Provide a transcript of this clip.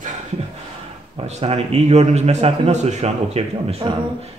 Başta hani iyi gördüğümüz mesafe nasıl şu anda, okuyabiliyor muyuz şu anda?